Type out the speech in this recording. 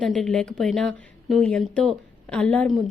తండ్రి లేకపోయినా నువ్వు ఎంతో అల్లారు.